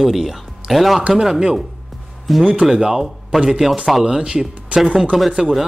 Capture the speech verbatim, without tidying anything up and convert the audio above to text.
Ela é uma câmera, meu, muito legal. Pode ver, tem alto-falante, serve como câmera de segurança.